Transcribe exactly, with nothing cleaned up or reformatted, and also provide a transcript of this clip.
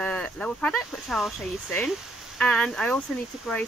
Lower paddock, which I'll show you soon. And I also need to graze